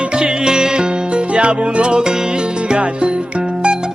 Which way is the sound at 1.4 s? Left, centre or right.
Right.